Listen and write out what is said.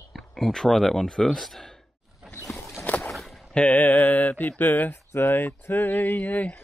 We'll try that one first. Happy birthday to you.